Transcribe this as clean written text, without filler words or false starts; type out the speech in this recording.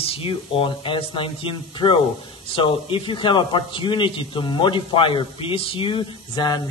PSU on S19 Pro. So if you have opportunity to modify your PSU, then